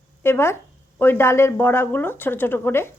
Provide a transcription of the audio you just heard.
এবার ওই ডালের বড়াগুলো ছোটো ছোটো করে।